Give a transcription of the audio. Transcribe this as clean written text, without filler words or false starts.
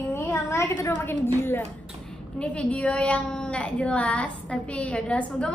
Ini karena kita udah makin gila. Ini video yang nggak jelas, tapi ya udah, semoga.